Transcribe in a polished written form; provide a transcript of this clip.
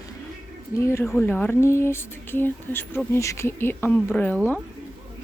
І регулярні є такі теж пробнички, і Амбрелла.